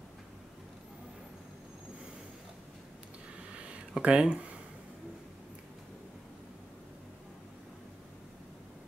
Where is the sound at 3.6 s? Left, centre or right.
Right.